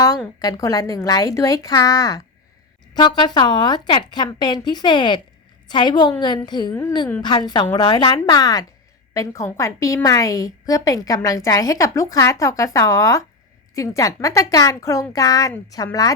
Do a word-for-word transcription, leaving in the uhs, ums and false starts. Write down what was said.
องกันคนละหนึ่งไลค์ด้วยค่ะ ธกสจัดแคมเปญพิเศษ ใช้วงเงินถึง หนึ่งพันสองร้อย ล้านบาท เป็นของขวัญปีใหม่ เพื่อเป็นกำลังใจให้กับลูกค้าธกส จึงจัดมาตรการโครงการชำระ